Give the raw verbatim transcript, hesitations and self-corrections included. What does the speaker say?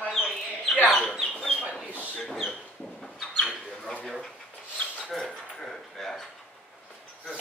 My way in. Yeah. Where's my leash? Good heel. Good heel. No heel. Good, good. Back. Good.